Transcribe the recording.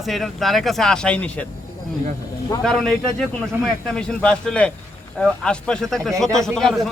এটার দ্বারের কাছে আসাই নিষেধ, কারণ এটা যে কোনো সময় একটা মেশিন বাস্ট হলে আশপাশে থাকলে শত শত মানুষ।